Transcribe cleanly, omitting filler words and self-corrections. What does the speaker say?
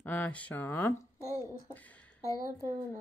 Așa. Hai pe mână.